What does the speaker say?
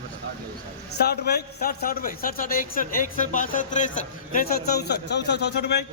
60 रुपये, 60, 60 रुपये, 60, 60, 61, 61, 62, 63, 63, 64, 64, 64 रुपये.